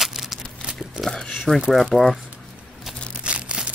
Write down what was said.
Get the shrink wrap off.